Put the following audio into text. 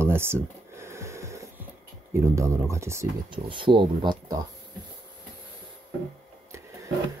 Lesson 이런 단어랑 같이 쓰이겠죠. 수업을 받다.